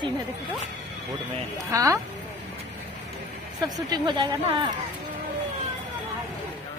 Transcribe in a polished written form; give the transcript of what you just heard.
Scene है देखो तो। बोट में। हाँ, सब शूटिंग हो जाएगा ना।